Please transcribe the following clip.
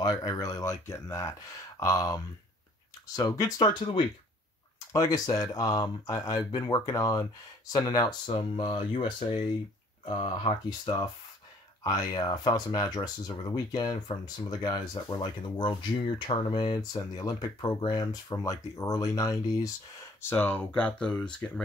I really like getting that. So good start to the week. Like I said, I've been working on sending out some USA hockey stuff. I found some addresses over the weekend from some of the guys that were like in the World Junior tournaments and the Olympic programs from like the early 90s. So got those getting ready.